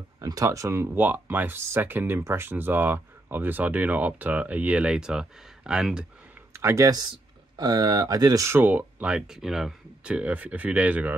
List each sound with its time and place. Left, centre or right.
0.2 s speech: right; by 6.0 s centre
6.5 s speech: right
7.5 s speech: right
8.5 s speech: right